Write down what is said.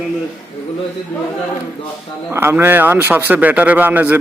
এগুলো হচ্ছে 2010 সালে। আপনি এখন সবচেয়ে বেটার হবে আপনি যে।